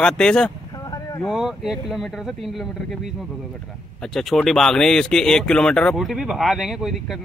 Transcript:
भगाते हैं इसे? यो 1 किलोमीटर से 3 किलोमीटर के बीच में भगा कट रहा। अच्छा, छोटी भागनी इसकी 1 किलोमीटर। छोटी भी भगा देंगे, कोई दिक्कत।